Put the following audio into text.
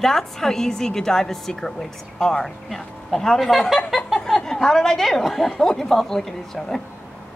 That's how easy Godiva's Secret Wigs are. Yeah. But how did I do? We both look at each other.